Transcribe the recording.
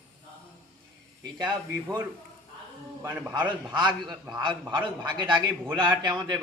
এটা বিফোর মানে ভারত ভাগের আগে ভোলাহাটে আমাদের।